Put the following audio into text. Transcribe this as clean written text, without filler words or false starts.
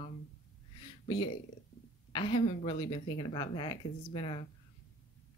But yeah, I haven't really been thinking about that because it's been a